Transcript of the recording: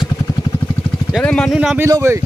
Yate manu nami lobi.